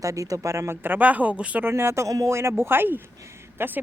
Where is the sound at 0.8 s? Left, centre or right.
Right.